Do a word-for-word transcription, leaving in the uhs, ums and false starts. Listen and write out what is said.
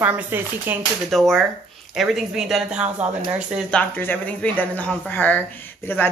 Pharmacist, he came to the door. Everything's being done at the house. All the nurses, doctors, everything's being done in the home for her because I